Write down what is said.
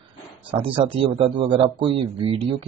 साथ ही साथ ये बता दूं, अगर आपको ये वीडियो की